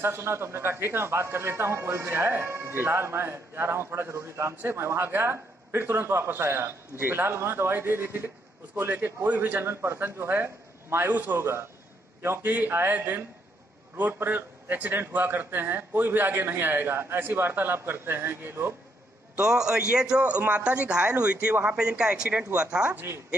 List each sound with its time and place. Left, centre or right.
0.0 s a man's voice: right
19.3 s a man's voice: centre
22.9 s speech: right